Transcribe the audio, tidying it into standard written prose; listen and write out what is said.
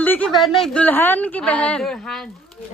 की बहन नहीं, दुल्हन की बहन। दुल्हन।